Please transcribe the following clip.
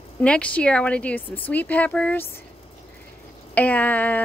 Next year I want to do some sweet peppers and